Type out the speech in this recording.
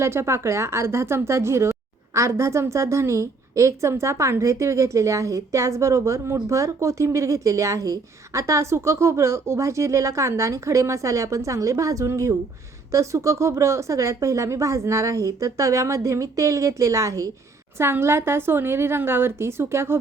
फुलाच्या पाकळ्या, अर्धा चमचा जिरं, अर्धा चमचा धने, 1 चमचा पांढरे तीळ घेतलेले आहेत. त्याचबरोबर मुठभर कोथिंबीर घेतलेली आहे. आता सुकं खोबरं, उभा चिरलेला कांदा आणि खडे मसाले आपण चांगले भाजून घेऊ. तर सुकं खोबरं सगळ्यात पहिला मी भाजणार आहे. तर तव्यामध्ये मी तेल घेतलेलं आहे. चांगला आता सोनेरी रंगावरती सुक्या खोबऱ्याला.